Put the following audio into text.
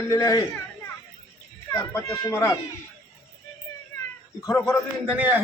आणलेले आहे 4-5च्या सुमारास. ती खरोखरच निंदनीय आहे.